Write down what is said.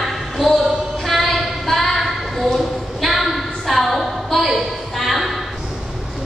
1, 2, 3, 4, 5, 6, 7, 8.